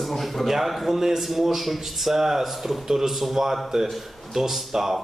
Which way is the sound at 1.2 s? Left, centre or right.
Centre.